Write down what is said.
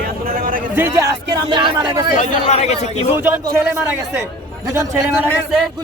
জি জি, আজকের আন্দোলনে মারা গেছে। কয়জন মারা গেছে? কি? দুজন ছেলে মারা গেছে, দুজন ছেলে মারা গেছে।